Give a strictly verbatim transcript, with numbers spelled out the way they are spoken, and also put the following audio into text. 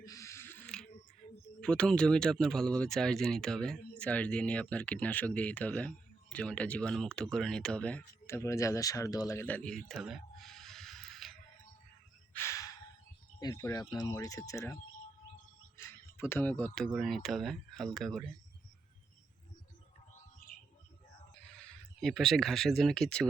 প্রথম জমিটা আপনার ভালোভাবে চাষ দিয়ে নিতে হবে। চাষ দিয়ে নিয়ে আপনার কীটনাশক দিয়ে দিতে হবে, জমিটা জীবাণুমুক্ত করে নিতে হবে। তারপরে যা যা সার দেওয়া লাগে তা দিয়ে দিতে হবে। এরপরে আপনার মরিচের চারা প্রথমে গর্ত করে নিতে হবে হালকা করে। এই পাশে ঘাসের জন্য কিচ্ছু।